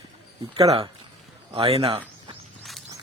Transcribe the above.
ఇక్కడ ఆయన.